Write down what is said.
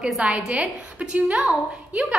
as I did, but you know, you